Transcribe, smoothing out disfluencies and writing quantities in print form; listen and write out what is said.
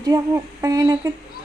Jadi aku pengen.